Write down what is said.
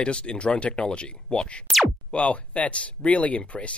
Latest in drone technology. Watch. Well, that's really impressive.